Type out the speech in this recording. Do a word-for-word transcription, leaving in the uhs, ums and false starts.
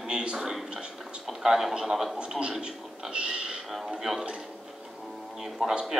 Miejscu i w czasie tego spotkania, może nawet powtórzyć, bo też mówię o tym nie po raz pierwszy.